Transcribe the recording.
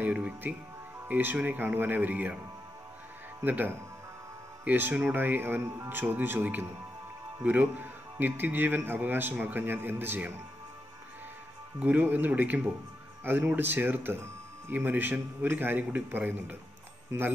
ഒരു വ്യക്തി യേശുവിനെ കാണുവാനായി വരികയാണ്. എന്നിട്ട് യേശുവിനോടായി അവൻ ചോദ്യം ചോദിക്കുന്നു, ഗുരു, നിത്യജീവൻ അവകാശമാക്കാൻ ഞാൻ എന്ത് ചെയ്യണം? ഗുരു എന്ന് വിളിക്കുമ്പോൾ അതിനോട് ചേർത്ത് ഈ മനുഷ്യൻ ഒരു കാര്യം കൂടി പറയുന്നുണ്ട്. നല്ല